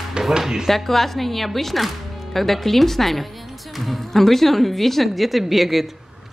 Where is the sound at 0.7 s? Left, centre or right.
Centre.